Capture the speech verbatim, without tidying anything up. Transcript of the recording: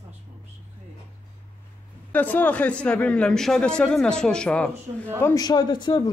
Açmamışıq, xeyr. Müşahidəçilər axı heç nə bilmirlər. Müşahidəçilərdən nə soruşaq? Bax, müşahidəçilər.